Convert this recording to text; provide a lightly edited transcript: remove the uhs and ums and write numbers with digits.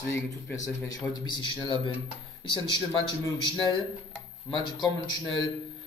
Deswegen tut mir das leid, wenn ich heute ein bisschen schneller bin. Ist ja nicht schlimm, manche mögen schnell, manche kommen schnell.